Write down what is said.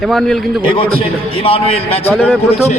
Emmanuel কিন্তু গোল করেছিল। Emmanuel দলের প্রথম।